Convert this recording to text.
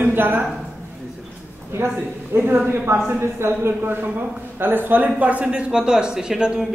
জানা, ঠিক আছে? এই দুটো থেকে পার্সেন্টেজ ক্যালকুলেট করা সম্ভব। তাহলে সলিড পার্সেন্টেজ কত আসছে সেটা তুমি।